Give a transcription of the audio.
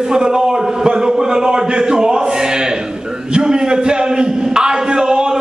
For the Lord, but look what the Lord did to us. Yeah. You mean to tell me I did all